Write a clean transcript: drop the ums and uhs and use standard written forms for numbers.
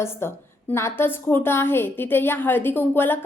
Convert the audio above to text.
असतं. नातंच खोटं आहे तिथे या हळदी कुंकवाला.